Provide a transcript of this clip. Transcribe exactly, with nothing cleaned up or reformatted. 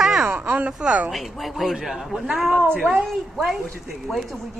Found on the floor. Wait, wait, wait. Close your eye. I'm about to- I'm about No, to tell you. wait, wait. What you think it is? Wait till we get.